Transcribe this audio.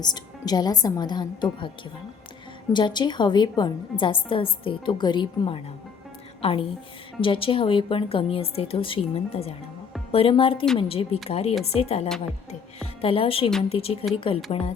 ज्याला समाधान तो भाग्यवान. ज्याचे हवेपण जास्त असते तो गरीब मानावा आणि ज्याचे हवेपण कमी असते तो श्रीमंत जाणावा. परमार्थी म्हणजे भिकारी असे त्याला वाटते. त्याला श्रीमंतीची खरी कल्पना.